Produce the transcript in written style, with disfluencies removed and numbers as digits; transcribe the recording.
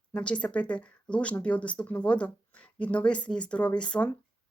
Навчися пити лужну біодоступну воду, віднови свій здоровий сон.